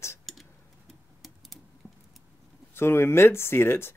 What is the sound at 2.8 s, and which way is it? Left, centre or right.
Speech, left.